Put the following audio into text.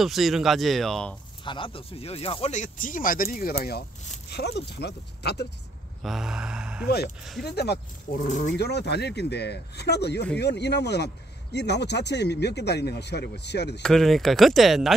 없어 이런 가지예요. 하나도 없어요. 야, 원래 이거 되게 많이 달리거든요. 하나도 없어, 하나도 없어. 다 떨어졌어. 아. 이봐요. 이런데 막 오르릉저릉 달릴 낀데 하나도 이 나무는 이 나무 자체에 몇 개 달리는 거 시아리 뭐 시아리도. 그러니까 그때.